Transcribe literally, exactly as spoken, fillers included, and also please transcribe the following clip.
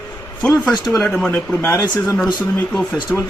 Full festival item అండి. ఇప్పుడు marriage season నడుస్తుంది మీకు, ఫెస్టివల్.